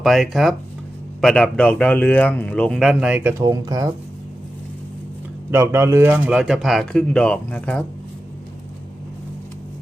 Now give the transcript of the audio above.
ไปครับ ประดับดอกดาวเรืองลงด้านในกระทงครับ ดอกดาวเรืองเราจะผ่าครึ่งดอกนะครับ